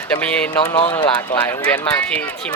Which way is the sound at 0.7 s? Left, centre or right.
Centre.